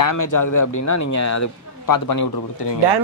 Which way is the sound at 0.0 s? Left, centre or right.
Left.